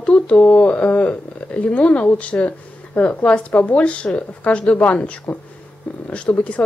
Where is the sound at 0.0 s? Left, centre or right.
Left.